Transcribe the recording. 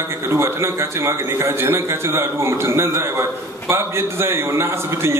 Ka duba ta nan, ka ce magani ka ajiye nan, ka ce za a duba mutum nan, za a yi wa, babu yadda za a yi wannan asibitin.